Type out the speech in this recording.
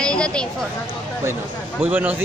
Te informa. Bueno, muy buenos días.